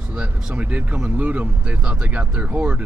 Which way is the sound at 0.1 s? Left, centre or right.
Right.